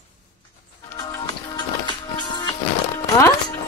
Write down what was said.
Huh?